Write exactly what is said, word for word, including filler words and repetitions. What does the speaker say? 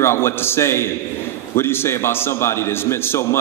Out what to say and what do you say about somebody that's meant so much.